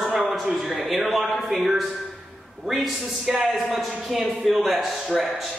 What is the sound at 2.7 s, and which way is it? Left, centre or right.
A man's voice, centre.